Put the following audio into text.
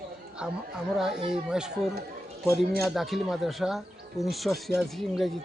আমরা এই মহেশপুর করিমিয়া দাখিল মাদ্রাসা 1986 ইংরেজি।